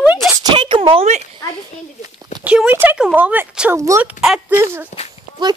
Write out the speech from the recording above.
We just take a moment? I just ended it. Can we take a moment to look at this? Look.